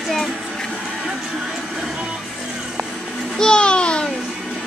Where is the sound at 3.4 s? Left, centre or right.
Centre.